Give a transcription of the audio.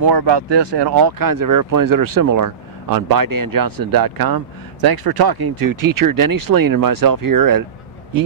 More about this and all kinds of airplanes that are similar on bydanjohnson.com. Thanks for talking to teacher Denny Sleen and myself here at